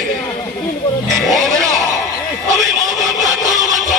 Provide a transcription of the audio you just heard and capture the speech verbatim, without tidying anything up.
আমি।